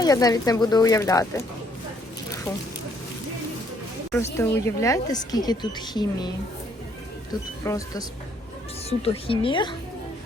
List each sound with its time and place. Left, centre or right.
0.0 s a woman's voice: centre
4.4 s a woman's voice: centre
7.6 s a woman's voice: centre